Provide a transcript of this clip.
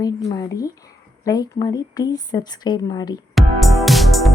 Comment ಮಾಡಿ, like ಮಾಡಿ, please subscribe ಮಾಡಿ.